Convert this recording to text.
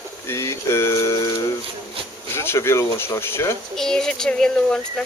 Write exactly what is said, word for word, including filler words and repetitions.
I y, życzę wielu łączności. I życzę wielu łączności.